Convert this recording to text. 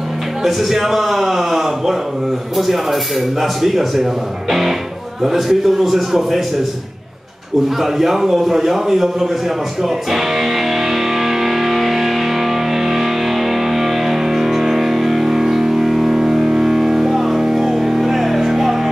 Ese se llama, bueno, ¿cómo se llama ese? Las Vegas se llama. Lo han escrito unos escoceses. Un tal Young, otro Young y otro que se llama Scott.